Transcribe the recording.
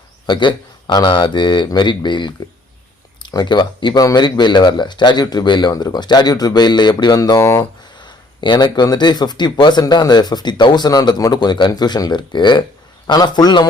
Okay, ஆனால் அது merit பெயிலுக்கு. ஓகேவா? இப்போ மெரிட் பெயிலில் வரல, ஸ்டாட்யூட்ரி பெயிலில் வந்திருக்கோம். ஸ்டாட்யூட்ரி பெயிலில் எப்படி வந்தோம்? எனக்கு வந்துட்டு 50% அந்த 50,000ன்றது மட்டும் கொஞ்சம் கன்ஃபியூஷனில் இருக்குது. ஆனால் ஃபுல் அமௌண்ட்.